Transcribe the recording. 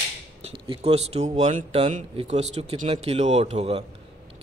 equals to 1 ton equals to कितना kilowatt होगा?